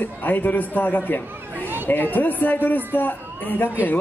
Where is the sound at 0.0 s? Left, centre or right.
Left.